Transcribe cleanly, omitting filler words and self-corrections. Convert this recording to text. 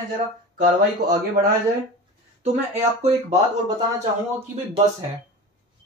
जरा कार्रवाई को आगे बढ़ाया जाए। तो मैं आपको एक बात और बताना चाहूंगा कि भाई बस है।